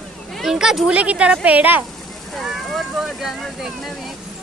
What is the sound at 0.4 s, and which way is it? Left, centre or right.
A woman's voice, centre.